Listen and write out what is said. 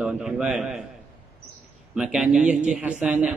hai wai. Maka ni yơh či ha sa ngă